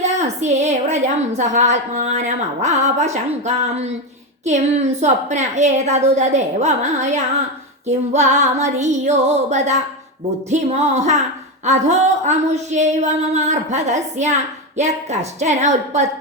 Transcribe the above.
ദാസ്യേ വ്രജം സഹാത്മാനമവാപശങ്കാം. Kim സ്വപ്ന ഏതദുത ദേവമായ Kim വാ മദീയോ ബത ബുദ്ധിമോഹ അധോ അമുഷ്യൈവ മമാർഭകസ്യ യഃ കശ്ചന.